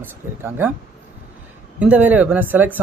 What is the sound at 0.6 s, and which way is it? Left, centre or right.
Speech, centre.